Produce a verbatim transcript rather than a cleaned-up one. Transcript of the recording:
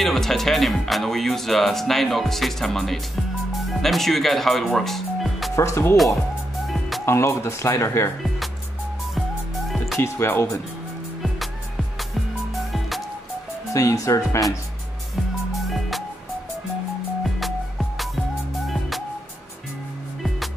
Made of titanium, and we use a slide lock system on it. Let me show you guys how it works. First of all, unlock the slider here. The teeth will open. Then insert bands.